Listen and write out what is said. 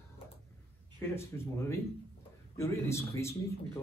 Excuse mon ami. You really squeeze me because.